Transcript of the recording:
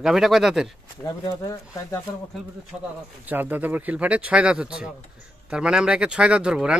গাভীটা কয় দাঁতের? গাভীটা হচ্ছে চার দাঁতের উপর খেলবে, 6 দাঁত আছে। চার দাঁতের উপর খিল ফাটে 6 দাঁত হচ্ছে, তার মানে আমরা একে 6 দাঁত ধরবো।